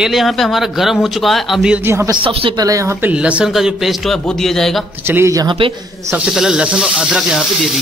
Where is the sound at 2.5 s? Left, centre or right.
Right.